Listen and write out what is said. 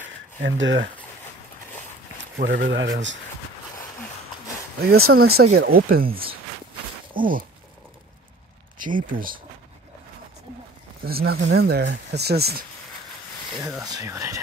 And whatever that is. Like this one looks like it opens. Oh, jeepers. There's nothing in there. It's just, yeah, I'll show you what it